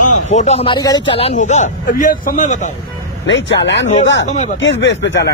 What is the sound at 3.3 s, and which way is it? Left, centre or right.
Speech, left.